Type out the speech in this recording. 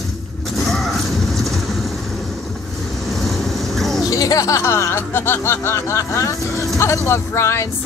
Yeah. I love Ryan.